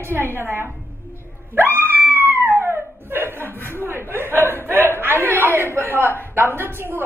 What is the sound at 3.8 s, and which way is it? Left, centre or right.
A woman's voice, right.